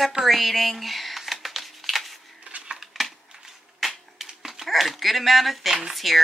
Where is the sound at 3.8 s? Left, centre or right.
Centre.